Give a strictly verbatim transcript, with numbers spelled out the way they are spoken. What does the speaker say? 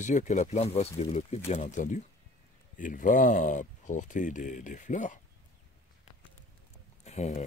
Mesure que la plante va se développer, bien entendu, il va porter des, des fleurs. Euh,